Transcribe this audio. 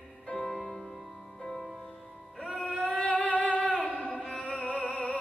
And